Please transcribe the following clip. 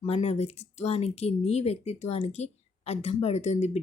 మన వ్యక్తిత్వానికి, నీ వ్యక్తిత్వానికి అద్దం పడుతుంది.